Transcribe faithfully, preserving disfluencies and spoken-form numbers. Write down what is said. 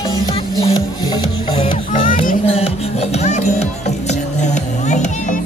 눈빛 너도 날 원하고 있잖아.